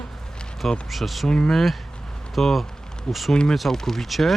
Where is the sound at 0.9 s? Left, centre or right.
Centre.